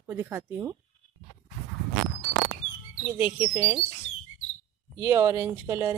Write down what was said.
आपको दिखाती हूँ। ये देखिए फ्रेंड्स, ये ऑरेंज कलर।